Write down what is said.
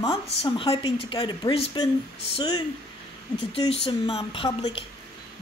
Months. I'm hoping to go to Brisbane soon and to do some public.